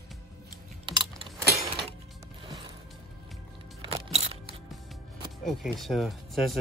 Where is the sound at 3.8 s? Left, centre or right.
Right.